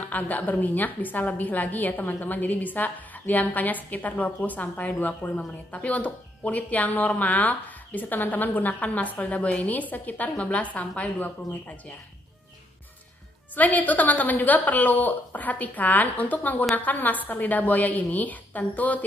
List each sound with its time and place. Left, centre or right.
0.1 s speech: left
13.6 s speech: left